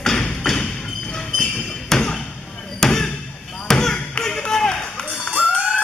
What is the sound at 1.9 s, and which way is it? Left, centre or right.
Thump, centre.